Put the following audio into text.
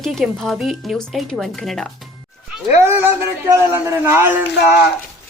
Kembhavi, news 81 Kannada. ಹೇಳಿಲ್ಲ ಅಂದ್ರೆ ಕೇಳಿಲ್ಲ ಅಂದ್ರೆ ನಾಳಿಂದ.